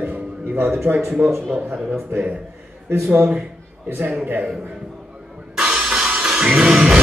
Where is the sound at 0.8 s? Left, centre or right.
Right.